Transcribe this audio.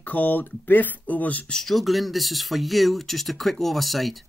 Called Biff, who was struggling. This is for you, just a quick oversight.